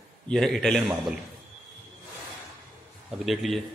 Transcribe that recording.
यह है Italian marble. अभी देख लीजिए।